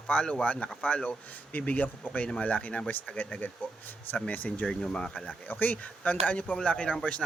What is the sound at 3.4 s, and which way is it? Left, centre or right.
A man's voice, left.